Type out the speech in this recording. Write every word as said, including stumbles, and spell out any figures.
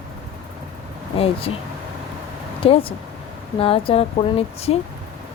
এই যে, ঠিক আছে, নাড়াচাড়া করে নিচ্ছি।